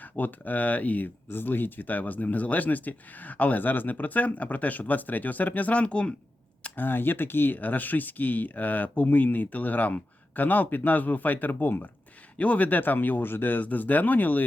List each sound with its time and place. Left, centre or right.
0.0 s speech: left
6.7 s speech: left
12.4 s speech: left